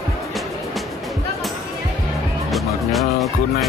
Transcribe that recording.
Sebenarnya aku naik.